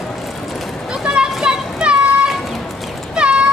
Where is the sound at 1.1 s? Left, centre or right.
Right.